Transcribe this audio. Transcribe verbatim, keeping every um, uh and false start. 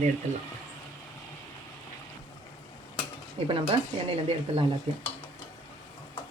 எடுத்துடலாம். இப்போ நம்ம எண்ணெயிலேருந்து எடுத்துடலாம் எல்லாத்தையும்.